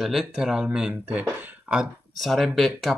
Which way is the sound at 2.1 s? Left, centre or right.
Centre.